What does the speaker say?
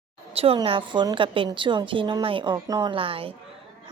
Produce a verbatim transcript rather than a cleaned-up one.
ช่วงหน้าฝนก็เป็นช่วงที่หน่อไม้ออกหน่อหลาย